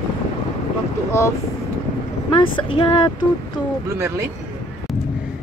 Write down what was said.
Waktu off. Mas, ya tutup. Blue Merlin?